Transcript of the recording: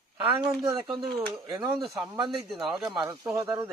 ಹಾಗೊಂದು ಅದಕ್ಕೊಂದು ಏನೋ ಒಂದು ಸಂಬಂಧ ಇದ್ದು ನಾವಾಗ ಮರೆತು ಹೋದರು.